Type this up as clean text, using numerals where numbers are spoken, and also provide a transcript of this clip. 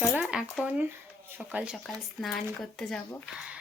চলো এখন সকাল সকাল স্নান করতে যাব।